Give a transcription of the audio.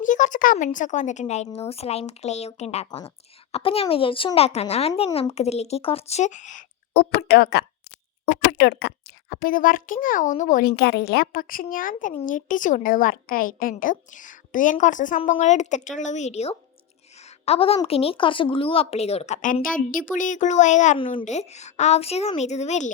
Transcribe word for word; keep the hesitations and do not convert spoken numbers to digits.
എനിക്ക് കുറച്ച് കമൻസൊക്കെ വന്നിട്ടുണ്ടായിരുന്നു സ്ലൈം ക്ലേ ഒക്കെ ഉണ്ടാക്കുമെന്ന്. അപ്പോൾ ഞാൻ വിചാരിച്ചു ഉണ്ടാക്കാമെന്ന്. ആദ്യം തന്നെ നമുക്കിതിലേക്ക് കുറച്ച് ഉപ്പിട്ട് വെക്കാം, ഉപ്പിട്ട് കൊടുക്കാം. അപ്പോൾ ഇത് വർക്കിംഗ് ആവുമെന്ന് പോലും എനിക്കറിയില്ല, പക്ഷെ ഞാൻ തന്നെ ഞെട്ടിച്ചു കൊണ്ടത് വർക്കായിട്ടുണ്ട്. അപ്പോൾ ഞാൻ കുറച്ച് സംഭവങ്ങൾ എടുത്തിട്ടുള്ള വീഡിയോ. അപ്പോൾ നമുക്കിനി കുറച്ച് ഗ്ലൂ അപ്ലൈ ചെയ്ത് കൊടുക്കാം. എന്റെ അടിപൊളി ഗ്ലൂ ആയ കാരണം കൊണ്ട് ആവശ്യ സമയത്ത് ഇത് വരില്ല.